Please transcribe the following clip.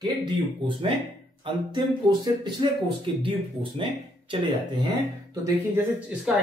के डी उपकोष में, अंतिम कोष से पिछले कोष के डी उपकोष में चले जाते हैं। तो देखिए जैसे इसका